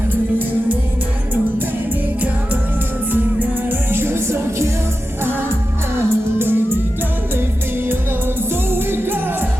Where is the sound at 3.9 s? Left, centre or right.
Right.